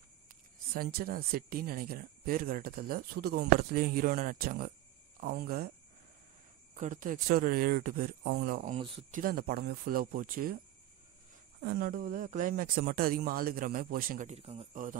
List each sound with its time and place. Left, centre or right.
0.7 s speech: right
6.7 s speech: right
8.7 s speech: right
9.1 s speech: right
11.6 s speech: right